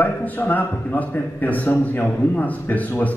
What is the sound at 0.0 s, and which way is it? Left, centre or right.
A man's voice, left.